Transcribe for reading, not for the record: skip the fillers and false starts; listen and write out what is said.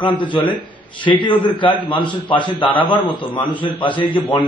আক্রান্ত চলে, সেটাই ওদের কাজ। মানুষের পাশে দাঁড়াবার মতো, মানুষের পাশে এই যে বন্যা।